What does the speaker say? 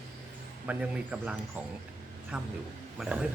มันยังมีกำลังของถ้ำอยู่ มันทำให้